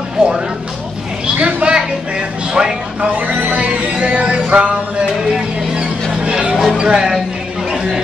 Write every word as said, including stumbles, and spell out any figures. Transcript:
Quarter, scoot back and then swing the corner, lady there in promenade. She would drag me.